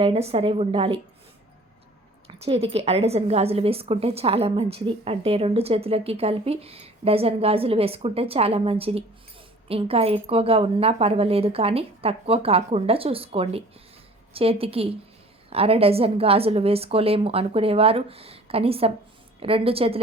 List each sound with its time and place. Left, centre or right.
0.0 s a woman's voice: right
2.2 s a woman's voice: right